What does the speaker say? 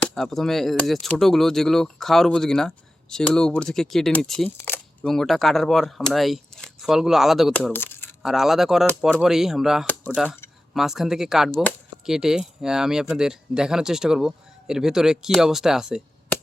প্রথমে যে ছোটোগুলো, যেগুলো খাওয়ার উপযোগী না, সেগুলো উপর থেকে কেটে নিচ্ছি এবং ওটা কাটার পর আমরা এই ফলগুলো আলাদা করতে পারবো। আর আলাদা করার পরপরই আমরা ওটা মাঝখান থেকে কাটবো, কেটে আমি আপনাদের দেখানোর চেষ্টা করব এর ভেতরে কি অবস্থায় আছে।